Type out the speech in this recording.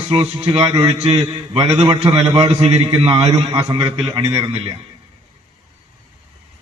സോഷ്യലിസ്റ്റുകാരൊഴിച്ച് വലതുപക്ഷ നിലപാട് സ്വീകരിക്കുന്ന ആരും ആ സമരത്തിൽ അണിനിരന്നില്ല.